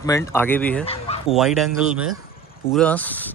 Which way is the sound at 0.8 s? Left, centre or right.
Centre.